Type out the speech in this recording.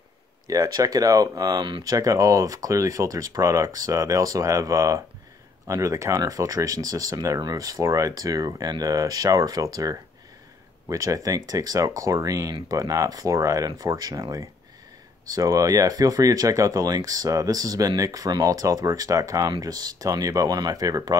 Yeah, check it out. Check out all of Clearly Filtered's products. They also have under-the-counter filtration system that removes fluoride too, and a shower filter, which I think takes out chlorine, but not fluoride, unfortunately. So yeah, feel free to check out the links. This has been Nick from althealthworks.com, just telling you about one of my favorite products.